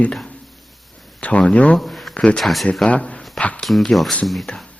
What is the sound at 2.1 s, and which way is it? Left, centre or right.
Speech, centre.